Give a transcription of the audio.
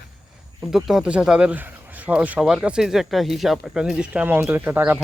উদ্যোক্তা হতে চায় তাদের সবার কাছেই যে একটা হিসাব, একটা নির্দিষ্ট অ্যামাউন্টের একটা টাকা থাকে।